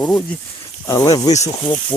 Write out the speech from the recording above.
Городі, але висохло.